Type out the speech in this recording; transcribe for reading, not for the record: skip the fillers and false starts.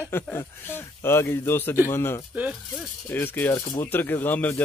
आ गई दोस्त दीवाना। इसके यार कबूतर के काम में।